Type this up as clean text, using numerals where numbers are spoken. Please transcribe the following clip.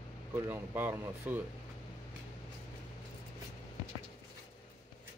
Put it on the bottom of the foot.